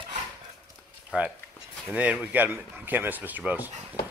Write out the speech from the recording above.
All right, and then we got you can't miss Mr. Bose.